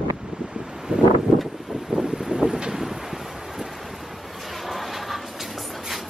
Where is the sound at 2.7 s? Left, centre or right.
Centre.